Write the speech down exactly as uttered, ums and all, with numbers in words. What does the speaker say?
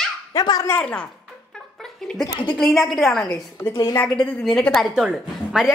ഞാൻ പറഞ്ഞായിരുന്നാ? ഇത് ഇത് ക്ലീൻ ആക്കിയിട്ട് കാണാം ഗൈസ്. ഇത് ക്ലീൻ ആക്കിയിട്ട് ഇത് നിനക്ക് തരത്തുള്ളൂ. മര്യാദ.